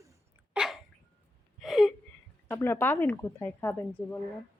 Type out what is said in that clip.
আপনারা পাবেন কোথায়, খাবেন যে বললাম।